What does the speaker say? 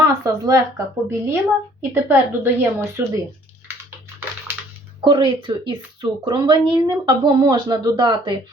Маса злегка побіліла, і тепер додаємо сюди корицю із цукром ванільним, або можна додати.